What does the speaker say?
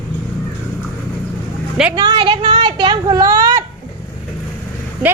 เด็กน้อย เด็กน้อย เตรียมขึ้นรถ